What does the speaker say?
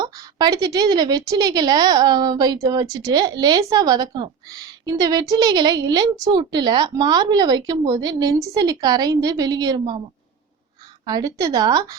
படுத்திட்டு இதில் வெற்றிலைகளை வச்சுட்டு லேசாக வதக்கணும். இந்த வெற்றிலைகளை இளஞ்சூட்டுல மார்பில் வைக்கும்போது நெஞ்சு சளி கரைந்து வெளியேறுமாமா. அடுத்ததா